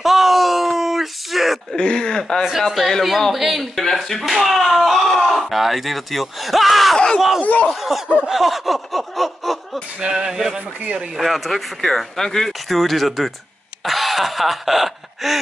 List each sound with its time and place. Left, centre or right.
0.0 s a sound: centre
1.8 s speech: left
2.6 s speech: centre
3.8 s speech: centre
7.4 s speech: left
8.3 s speech: centre
10.0 s speech: centre
11.1 s speech: centre
13.8 s a sound: centre